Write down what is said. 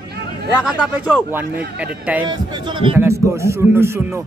1 minute at a time, খেলা score 0-0।